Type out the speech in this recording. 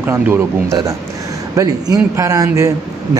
می‌کنن دور و بوم زدن. ولی این پرنده.